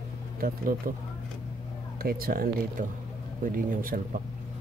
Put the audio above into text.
Tatlo to. Kahit saan dito, pwede nyong salpak.